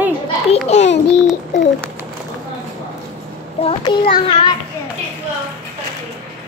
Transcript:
B N D U. Don't even have.